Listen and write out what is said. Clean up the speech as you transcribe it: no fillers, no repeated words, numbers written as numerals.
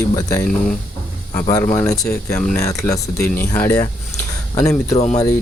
બધાયનું આભાર માને છે કે અમને આટલા સુધી નિહાળ્યા. અને મિત્રો, અમારી.